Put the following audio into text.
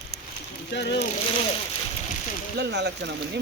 ನಾಲ್ಕು ಜನ ಬನ್ನಿ.